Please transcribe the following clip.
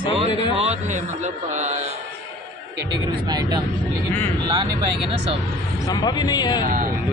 बहुत बहुत है, मतलब कैटेगरी उसमें आइटम, लेकिन ला नहीं पाएंगे ना सब। संभव ही नहीं है।